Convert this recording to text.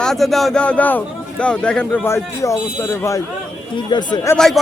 আচ্ছা দাও দাও দাও দাও। দেখেন রে ভাই কি অবস্থা রে ভাই, ঠিক আছে। এ ভাই।